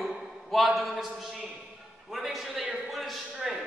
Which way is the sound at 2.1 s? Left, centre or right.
Centre.